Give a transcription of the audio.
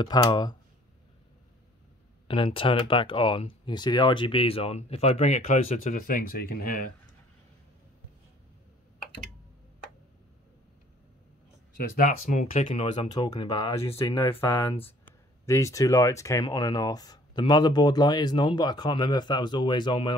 The power, and then turn it back on. You can see the RGB's on. If I bring it closer to the thing so you can hear. So it's that small clicking noise I'm talking about. As you can see, no fans. These two lights came on and off. The motherboard light isn't on, but I can't remember if that was always on when